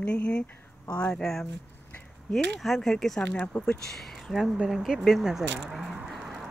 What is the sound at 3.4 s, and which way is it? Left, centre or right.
Speech, left.